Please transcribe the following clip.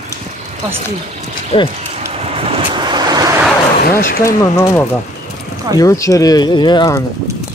Pa sti. E. Znaš kaj ima novoga? Kaj? Jučer je jedan.